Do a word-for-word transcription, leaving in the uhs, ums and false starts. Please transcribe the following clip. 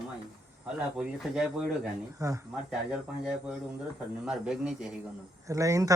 હલા police જાય પડ્યો ગાની. હા. માર ચાર્જર પાસે જાય પડ્યો, ઉંદર થર ને માર બેગ નીચે હી ગયો. એટલે ઇન.